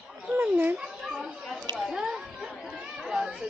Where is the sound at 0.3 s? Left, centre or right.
Right.